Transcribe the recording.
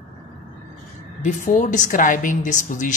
Before describing this position,